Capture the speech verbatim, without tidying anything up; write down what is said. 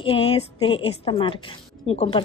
Es de esta marca. Un compartimento.